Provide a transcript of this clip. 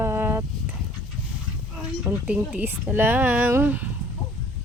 At unting tiis na lang.